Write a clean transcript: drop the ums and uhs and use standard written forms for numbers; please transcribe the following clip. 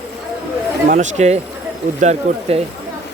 মানুষকে উদ্ধার করতে।